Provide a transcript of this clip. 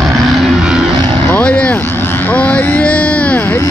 Oh yeah. Oh yeah.